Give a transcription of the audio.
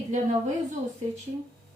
Для нових зустрічей!